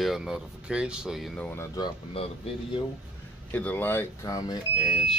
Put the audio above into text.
Bell notification so you know when I drop another video. Hit the like, comment, and